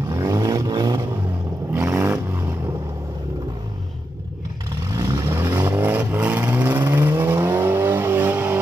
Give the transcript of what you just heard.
(no speech)